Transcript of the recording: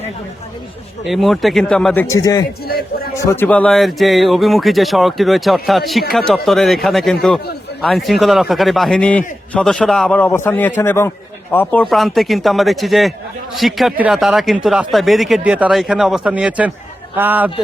এই মুহূর্তে কিন্তু আমরা দেখছি যে সচিবালয়ের যে অভিমুখী যে সড়কটি রয়েছে, অর্থাৎ শিক্ষা চত্বরের এখানে কিন্তু আইন শৃঙ্খলা রক্ষাকারী বাহিনী সদস্যরা আবার অবস্থান নিয়েছেন এবং অপর প্রান্তে কিন্তু আমরা দেখছি যে শিক্ষার্থীরা তারা কিন্তু রাস্তায় ব্যারিকেড দিয়ে তারা এখানে অবস্থান নিয়েছেন।